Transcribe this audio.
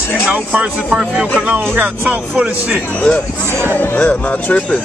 You know, purses, perfume, cologne. We got a trunk full of shit. Yeah, not tripping.